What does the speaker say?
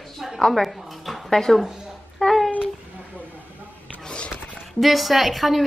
Amber, wij zo. Hi. Dus ik ga nu.